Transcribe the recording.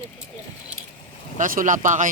Tapos wala pa kayo.